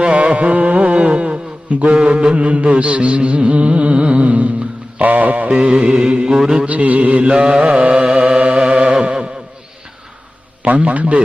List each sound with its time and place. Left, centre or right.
0.0 s speech: right
2.0 s music: right
5.5 s mantra: centre
6.3 s mantra: centre
6.7 s music: right
7.3 s mantra: right
8.6 s chant: right
10.7 s music: right